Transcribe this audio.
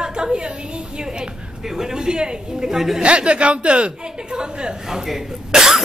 Come here, we need you at here in the counter. At the counter. At the counter. Okay.